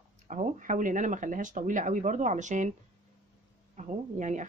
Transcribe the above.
اهو. حاول ان أنا ما اخليهاش طويلة قوي برضو علشان اهو يعني.